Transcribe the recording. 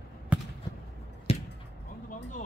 바운드 바운드.